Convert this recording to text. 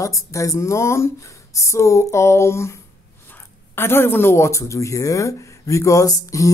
There is none. So I don't even know what to do here, because